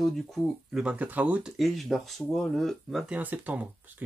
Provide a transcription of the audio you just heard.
Du coup le 24 août et je la reçois le 21 septembre. Parce que